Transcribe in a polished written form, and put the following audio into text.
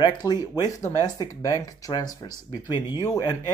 Directly with domestic bank transfers between you and